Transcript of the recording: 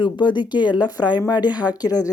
ರುಬ್ಬೋದಕ್ಕೆ ಎಲ್ಲ ಫ್ರೈ ಮಾಡಿ ಹಾಕಿರೋದ್ರಿಂದ.